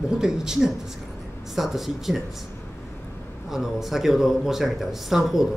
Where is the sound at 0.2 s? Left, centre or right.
Centre.